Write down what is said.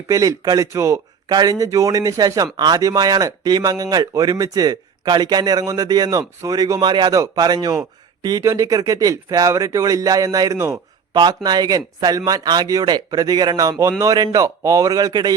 IPL കളിച്ചു. കഴിഞ്ഞ ജൂണിന് ശേഷം ആദ്യമായാണ് ടീം അംഗങ്ങൾ ഒരുമിച്ച് കളിക്കാനിറങ്ങുന്നത് എന്നും സൂര്യകുമാർ യാദവ് പറഞ്ഞു. T20 ക്രിക്കറ്റിൽ ഫേവറേറ്റുകളില്ല എന്നായിരുന്നു പാക് നായകൻ സൽമാൻ ആഗയുടെ പ്രതികരണം. ഒന്നോ രണ്ടോ ഓവറുകൾക്കിടയിൽ.